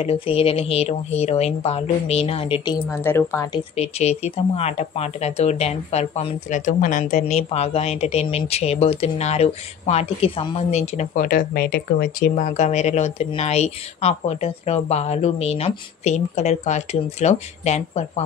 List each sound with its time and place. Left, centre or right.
0.0 s speech: left
3.7 s speech: left